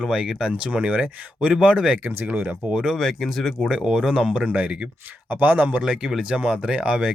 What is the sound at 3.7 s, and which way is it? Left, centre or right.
Speech, centre.